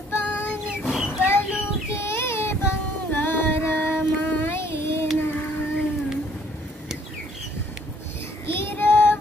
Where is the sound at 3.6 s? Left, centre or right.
Left.